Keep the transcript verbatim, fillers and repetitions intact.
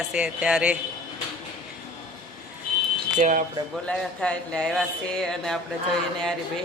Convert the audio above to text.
છે ત્યારે જો આપણે બોલાવ્યા હતા એટલે આવ્યા છે અને આપણે જો એને હારે બે.